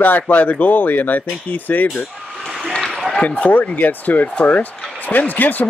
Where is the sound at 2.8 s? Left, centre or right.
Centre.